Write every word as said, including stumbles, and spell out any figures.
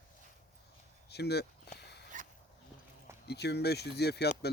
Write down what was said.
Şimdi iki bin beş yüz diye fiyat.